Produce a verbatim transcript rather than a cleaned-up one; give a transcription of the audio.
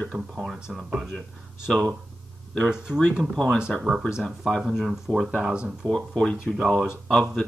Components in the budget. So there are three components that represent five hundred four thousand forty-two dollars of the